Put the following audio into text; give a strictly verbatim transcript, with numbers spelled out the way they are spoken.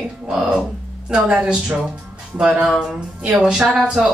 Well, no, that is true. But um, yeah. Well, shout out to.